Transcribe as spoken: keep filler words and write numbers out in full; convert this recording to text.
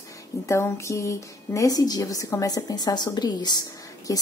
Então, que nesse dia você comece a pensar sobre isso, que